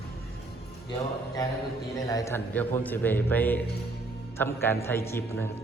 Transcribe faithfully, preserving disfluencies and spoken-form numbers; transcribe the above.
เดี๋ยวอาจารย์นักดนตรีหลายๆท่านเดี๋ยวผมจะไปไป ทำการถ่ายคลิปนะครับ